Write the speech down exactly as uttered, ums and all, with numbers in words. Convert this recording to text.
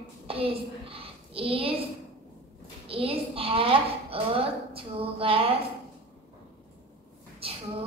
Piece is is have a two glass two.